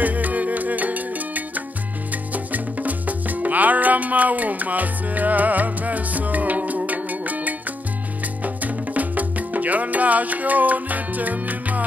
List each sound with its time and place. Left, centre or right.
0.0 s music: right
8.6 s music: right